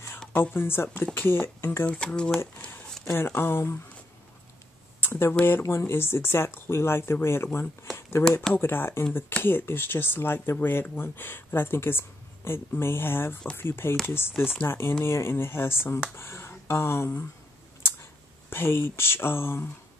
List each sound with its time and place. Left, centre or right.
0.3 s speech: left
1.9 s speech: centre
3.1 s speech: left
5.0 s speech: left
5.6 s speech: left
5.9 s speech: left
7.4 s speech: left
18.5 s speech: left